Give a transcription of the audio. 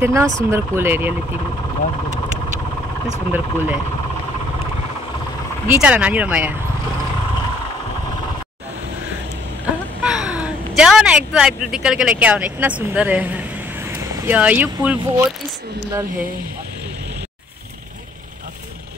इतना सुंदर पुल है रियलिटी में, इतना सुंदर पुल है। ये चला ना रमाया, जाओ ना एक तो निकल के लेके आओ ना, इतना सुंदर है यार ये पुल, बहुत ही सुंदर है।